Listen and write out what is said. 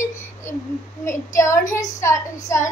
Turn his son.